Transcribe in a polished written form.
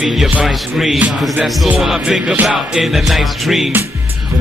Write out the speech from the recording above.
Of ice cream, 'cause that's all I think about in a nice dream.